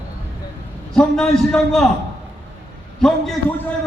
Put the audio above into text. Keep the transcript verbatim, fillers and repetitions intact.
성남시장과 경기도지사에.